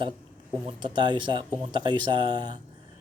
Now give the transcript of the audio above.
Pumunta kayo sa